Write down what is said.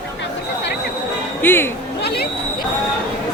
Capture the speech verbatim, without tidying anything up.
কি?